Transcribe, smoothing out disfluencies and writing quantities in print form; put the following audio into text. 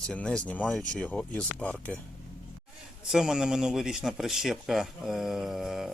Не знімаючи його із арки. Це в мене минулорічна прищепка.